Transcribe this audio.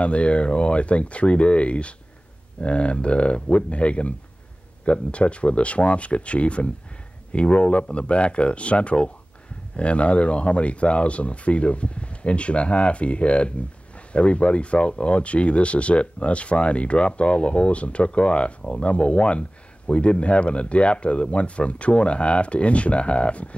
There, I think 3 days, and Wittenhagen got in touch with the Swampscott chief, and he rolled up in the back of Central, and I don't know how many thousand feet of inch and a half he had, and everybody felt, oh, gee, this is it. That's fine. He dropped all the hose and took off. Well, number one, we didn't have an adapter that went from 2.5 to inch and a half.